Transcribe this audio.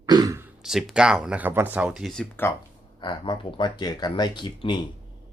19 นะครับ วันเสาร์ที่ 19มาพบมาเจอกันในคลิปนี้